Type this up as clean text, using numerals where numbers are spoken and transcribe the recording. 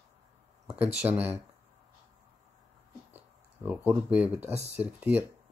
ما كنتش أنا هيك. الغربة بتأثر كتير.